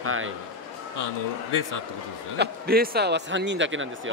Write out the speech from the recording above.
はい。レーサーってことですよね。レーサーは3人だけなんですよ。